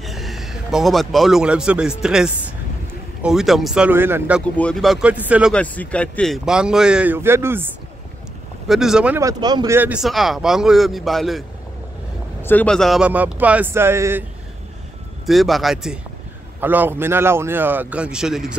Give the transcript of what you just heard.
Bango bato baolongola biso ba stress. Owita mosala, oye na ndako boyebi bakotisa eloko ya sika te. Bango yeyo vie 12 vie 12, omoni bato baombrie biso. Ah, bango oyo mibale soki bazalaka bamapasa ye toyebaka te. Alors maintenant là, on est à Grand Guichet de Luxembourg.